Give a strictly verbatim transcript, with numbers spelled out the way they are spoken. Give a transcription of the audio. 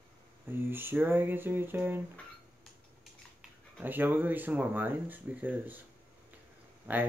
Are you sure I get to return? Actually, I'm gonna go get some more mines because I